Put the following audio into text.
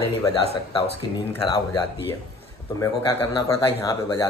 नहीं बजा सकता, उसकी नींद खराब हो जाती है। तो मेरे को क्या करना पड़ता है, यहाँ पे बजा।